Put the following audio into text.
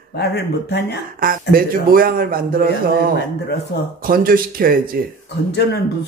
말을 못하냐? 아, 메주 모양을 만들어서 건조시켜야지. 건조는 무슨.